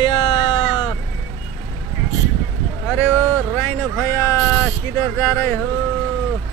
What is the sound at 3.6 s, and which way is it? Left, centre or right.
Speech, centre.